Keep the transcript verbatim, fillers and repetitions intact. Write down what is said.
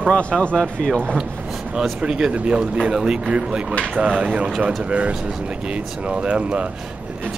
Cross, how's that feel? Well, it's pretty good to be able to be an elite group like what uh, you know John Tavares is in the Gates and all them. Uh, it